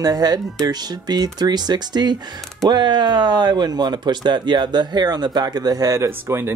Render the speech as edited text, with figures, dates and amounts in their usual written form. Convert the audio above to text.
The head, there should be 360. Well, I wouldn't want to push that. Yeah, the hair on the back of the head is going to